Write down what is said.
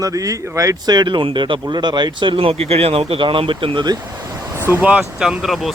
ഈ റൈറ്റ് സൈഡിലുണ്ട് കേട്ടോ. പുള്ളിയുടെ റൈറ്റ് സൈഡിൽ നോക്കിക്കഴിഞ്ഞാൽ നമുക്ക് കാണാൻ പറ്റുന്നത് സുഭാഷ് ചന്ദ്രബോസ്.